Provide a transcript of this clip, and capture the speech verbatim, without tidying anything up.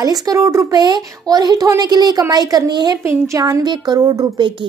करोड़ रुपए और हिट होने के लिए कमाई करनी है पंचानवे करोड़ रुपए की।